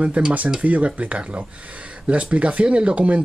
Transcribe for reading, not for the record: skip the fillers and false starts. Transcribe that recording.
Es más sencillo que explicarlo. La explicación y el documento.